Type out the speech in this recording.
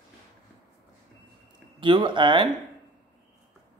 Give an